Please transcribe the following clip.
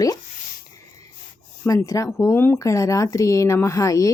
ಮಂತ್ರ: ಓಂ ಕಾಳರಾತ್ರಿಯೇ ನಮಃ.